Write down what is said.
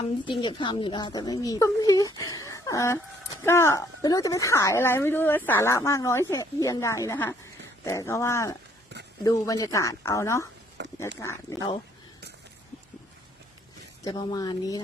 จริงอยากทำอยู่นะคะแต่ไม่มี ก็ไม่รู้จะไปถ่ายอะไร ไม่รู้ว่าสาระมากน้อยแค่เพียงใดนะคะ แต่ก็ว่า ดูบรรยากาศเอาเนาะบรรยากาศเรา จะประมาณนี้